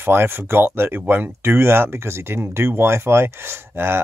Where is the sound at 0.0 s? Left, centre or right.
Right.